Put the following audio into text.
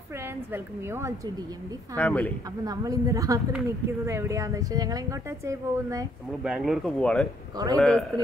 Friends, welcome you all to DMD family. അപ്പൊ നമ്മൾ ഇന്ന് രാത്രി നിൽക്കുന്നത് എവിടെയാന്ന് വെച്ചാൽ ഞങ്ങൾ എങ്ങോട്ടാ ചെയ്ത് പോകുന്നത്? നമ്മൾ ബാംഗ്ലൂർക്ക് പോവാണ്. കുറേ ദിവസത്തിന്.